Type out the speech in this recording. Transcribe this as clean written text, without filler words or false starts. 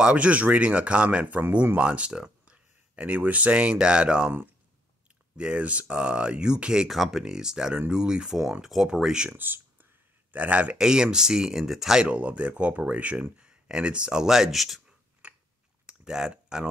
I was just reading a comment from Moon Monster, and he was saying that there's UK companies that are newly formed, corporations, that have AMC in the title of their corporation, and it's alleged that, I don't